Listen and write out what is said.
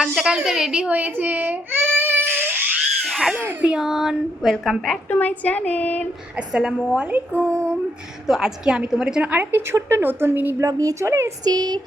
কাঁদতে কাঁদতে রেডি হয়েছে। Hello everyone, welcome back to my channel. আসসালামু আলাইকুম। তো আজকে আমি তোমাদের জন্য আরেকটি ছোট্ট নতুন মিনি ব্লগ নিয়ে চলে এসেছি।